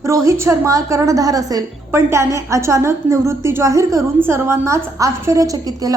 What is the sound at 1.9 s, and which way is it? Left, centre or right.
A woman's voice, right.